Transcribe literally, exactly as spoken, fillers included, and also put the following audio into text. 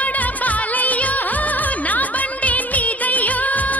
బాలయ్యో, నా బండి నీదయ్యో.